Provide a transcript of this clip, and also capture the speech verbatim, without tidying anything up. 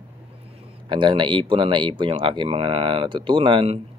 Hanggang naipon na naipon yung aking mga natutunan.